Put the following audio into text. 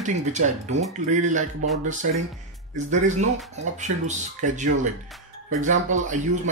Thing which I don't really like about this setting is there is no option to schedule it. For example, I use my